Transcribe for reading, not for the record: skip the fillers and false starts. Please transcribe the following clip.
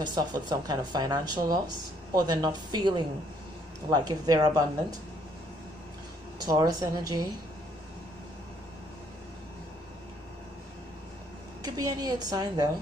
Have suffered some kind of financial loss, or they're not feeling like if they're abundant. Taurus energy. Could be any earth sign though.